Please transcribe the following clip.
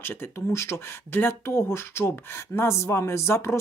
Тому що для того, щоб нас з вами запросити.